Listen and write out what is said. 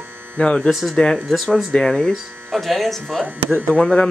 No, this is Dan. This one's Danny's. Oh, Danny has a foot? The one that I'm